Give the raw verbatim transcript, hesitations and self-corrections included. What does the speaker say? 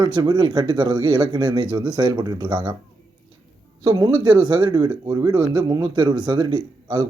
லட்சம் வீடுகள் கட்டித்தர்றதுக்கு இலக்கு நிர்ணயித்து வந்து செயல்பட்டுக்கிட்டு இருக்காங்க. ஸோ முந்நூற்றி அறுபது சதுரடி வீடு, ஒரு வீடு வந்து முந்நூற்றி அறுபது சதுரடி அது.